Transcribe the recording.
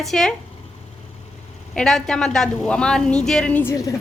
আছে। এটা হচ্ছে আমার দাদু, আমার নিজের নিজের দাদু।